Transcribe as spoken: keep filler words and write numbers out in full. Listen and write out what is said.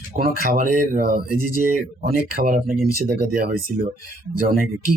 কোনো খাবারের আহ, এই যে যে অনেক খাবার আপনাকে নিষেধাজ্ঞা দেওয়া হয়েছিল যে অনেক কি।